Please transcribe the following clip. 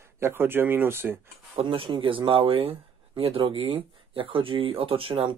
Jak chodzi o minusy, podnośnik jest mały, niedrogi. Jak chodzi o to, czy nam